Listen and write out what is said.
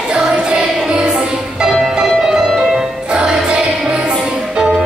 Deutsche Music. Deutsche Music.